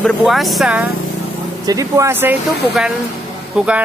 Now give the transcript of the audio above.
Berpuasa. Jadi puasa itu bukan.